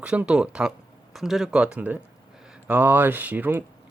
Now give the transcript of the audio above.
옥션 또 품절일 것 같은데. 아이씨, 이런.